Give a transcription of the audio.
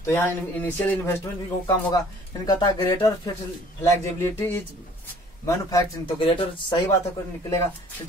तो यहाँ initial investment भी कम होगा। फिर कहता है greater flexibility is manufacturing, तो ग्रेटर सही बात है निकलेगा। फिर।